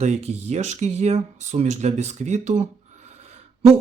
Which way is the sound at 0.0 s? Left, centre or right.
Right.